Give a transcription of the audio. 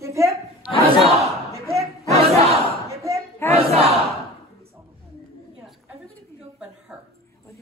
Hip hip. Huzzah! Hip hip. Huzzah! Hip hip. Huzzah! Yeah, everybody can go but her.